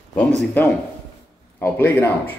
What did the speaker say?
Vamos então ao playground.